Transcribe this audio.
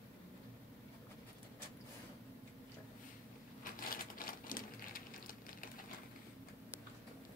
(no speech)